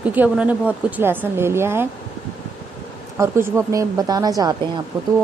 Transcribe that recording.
क्योंकि अब उन्होंने बहुत कुछ लेसन ले लिया है और कुछ वो अपने बताना चाहते हैं आपको। तो।